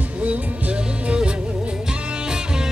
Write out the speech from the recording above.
Will never know.